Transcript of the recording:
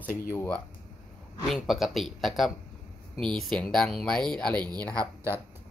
CPU อะ วิ่งปกติ แต่ก็ มีเสียงดังไหมอะไรอย่างนี้นะครับ จะ